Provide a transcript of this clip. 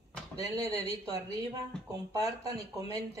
Denle dedito arriba, compartan y comenten.